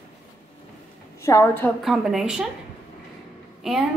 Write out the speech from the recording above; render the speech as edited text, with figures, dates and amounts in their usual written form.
Shower tub combination. And